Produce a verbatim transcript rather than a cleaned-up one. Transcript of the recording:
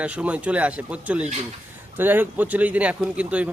সময় চলে আসে, পঁয়তাল্লিশ দিন। তো যাই হোক, পঁয়তাল্লিশ দিন এখন কিন্তু।